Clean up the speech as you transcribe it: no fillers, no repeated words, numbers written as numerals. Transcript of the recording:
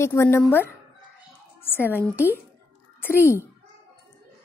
Take one number 73.